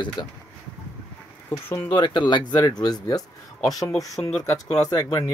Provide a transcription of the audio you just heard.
এটা খুব সুন্দর একটা লাক্সারি ড্রেস বিয়াস, অসম্ভব সুন্দর কাজ করা আছে, একবার।